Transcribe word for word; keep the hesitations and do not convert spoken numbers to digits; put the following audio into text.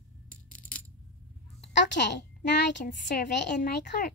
Okay, now I can serve it in my cart.